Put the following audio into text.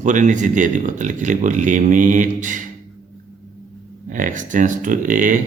উপরে নিচে দিয়ে দিব। তাহলে কি লিখবো? Limit x tends to a।